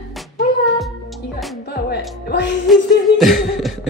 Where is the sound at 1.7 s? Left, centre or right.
Left.